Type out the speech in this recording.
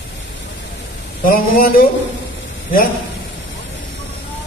Salam komando, ya.